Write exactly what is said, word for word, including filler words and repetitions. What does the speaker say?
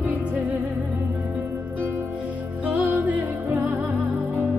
Winter on the ground.